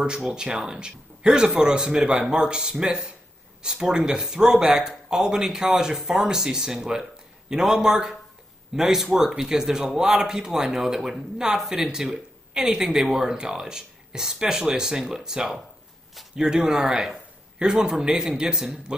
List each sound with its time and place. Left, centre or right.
0.0 s a man's voice: centre